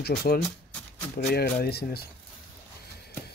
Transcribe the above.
Mucho sol y por ahí agradecen eso.